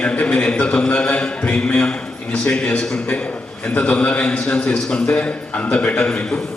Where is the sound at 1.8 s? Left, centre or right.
Left.